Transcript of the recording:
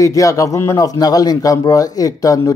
Etia Government of Nagaland khan para ekta.